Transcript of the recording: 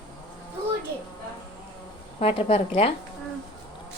Water പാർക്കിലാ?